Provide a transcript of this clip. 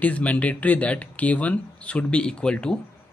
It is mandatory that K1 should be equal to